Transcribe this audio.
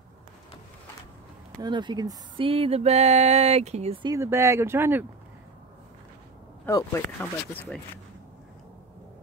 I don't know if you can see the bag. Can you see the bag? I'm trying to... Oh, wait, how about this way?